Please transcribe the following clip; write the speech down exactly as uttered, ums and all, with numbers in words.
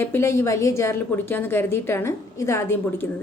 വേപ്പില ഈ വലിയ ജാറിൽ പൊടിക്കാമെന്ന് കരുതിയിട്ടാണ് ഇതാദ്യം പൊടിക്കുന്നത്.